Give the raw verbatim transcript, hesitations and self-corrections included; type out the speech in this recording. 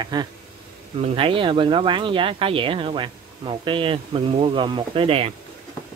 Ha. Mình thấy bên đó bán giá khá rẻ hả các bạn. Một cái mình mua gồm một cái đèn.